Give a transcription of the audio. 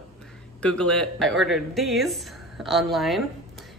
Google it. I ordered these online.